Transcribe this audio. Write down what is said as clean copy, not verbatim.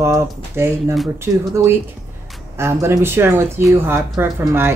Vlog day number 2 for the week. I'm going to be sharing with you how I prep for my